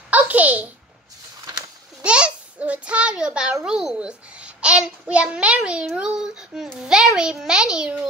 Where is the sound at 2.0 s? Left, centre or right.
Right.